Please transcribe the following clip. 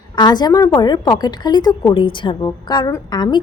আজ আমার বরের পকেট খালি তো করেই ছাড়বো, কারণ আমি।